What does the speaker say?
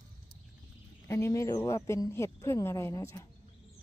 อันนี้ไม่รู้ว่าเป็นเห็ดผึ้งอะไรนะจ๊ะ